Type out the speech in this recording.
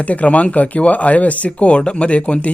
खाते क्रमांक किंवा IFSC कोडमध्ये कोणतीही.